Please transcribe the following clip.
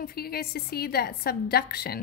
For you guys to see that subduction.